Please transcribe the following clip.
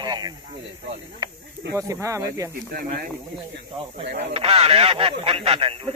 นี่เลยก็เลย หัว15ไม่เปลี่ยน 10ได้ไหม ห้าแล้วพวกคนตัดนั่นอยู่